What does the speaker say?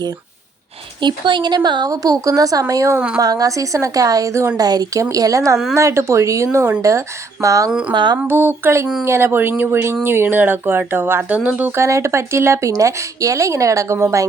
ഇപ്പോൾ ഇങ്ങനെ മാവ് പൂക്കുന്ന സമയവും മാങ്ങാ സീസണൊക്കെ ആയതുകൊണ്ടായിരിക്കും ഇല നന്നായിട്ട് പൊഴിയുന്നുമുണ്ട്. മാമ്പൂക്കളിങ്ങനെ പൊഴിഞ്ഞു പൊഴിഞ്ഞ് വീണ് കിടക്കുക കേട്ടോ. അതൊന്നും തൂക്കാനായിട്ട് പറ്റില്ല. പിന്നെ ഇല ഇങ്ങനെ കിടക്കുമ്പോൾ ഭയങ്കര.